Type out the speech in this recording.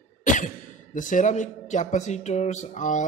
The ceramic capacitors are